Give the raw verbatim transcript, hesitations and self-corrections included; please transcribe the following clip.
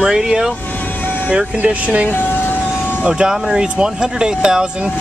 Radio, air conditioning, odometer is one hundred eight thousand.